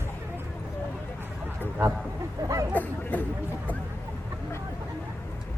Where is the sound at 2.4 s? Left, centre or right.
Right.